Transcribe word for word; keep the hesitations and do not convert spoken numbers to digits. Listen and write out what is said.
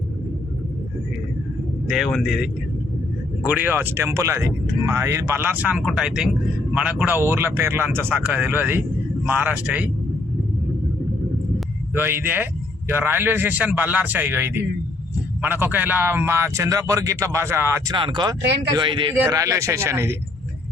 దేవుంది ఇది గుడి కావచ్చు, టెంపుల్ అది. మా ఇది బల్లార్ష అనుకుంటా I think. మనకు కూడా ఊర్ల పేర్లు అంత చక్కగా తెలియదు, మహారాష్ట్ర. ఇగో ఇదే ఇగో రైల్వే స్టేషన్ బల్లార్ష. ఇగో ఇది మనకు ఒకవేళ మా చంద్రపూర్ గిట్ల భాష వచ్చినా అనుకో, ట్రైన్ ఇగో ఇది ఇదే రైల్వే స్టేషన్ ఇది.